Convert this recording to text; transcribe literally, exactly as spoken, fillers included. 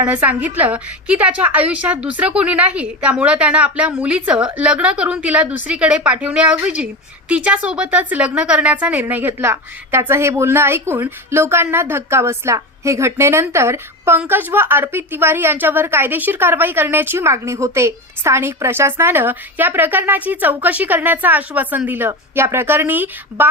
त्यानं सांगितलं की त्याच्या आयुष्यात दुसरं कोणी नाही, त्यामुळं त्यानं आपल्या मुलीचं लग्न करून तिला दुसरीकडे पाठवण्याऐवजी तिच्यासोबतच लग्न करण्याचा निर्णय घेतला. त्याचं हे बोलणं ऐकून लोकांना धक्का बसला. हे घटनेनंतर पंकज व अर्पित तिवारी यांच्यावर कायदेशीर कारवाई करण्याची मागणी होते. स्थानिक प्रशासनानं या प्रकरणाची चौकशी करण्याचं आश्वासन दिलं. या प्रकरणी.